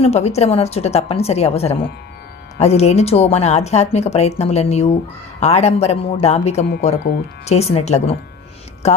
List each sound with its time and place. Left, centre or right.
0.0 s speech: left